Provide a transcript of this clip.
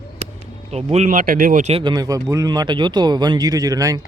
તો બુલ માટે દેવો છે. ગમે કોઈ બુલ માટે જોતો હોય, 1009.